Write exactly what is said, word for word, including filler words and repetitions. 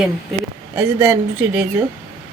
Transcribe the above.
এই যে দেন রুটি, এই যে।